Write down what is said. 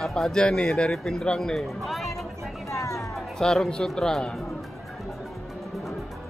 Apa aja nih dari Pinrang nih? Sarung sutra.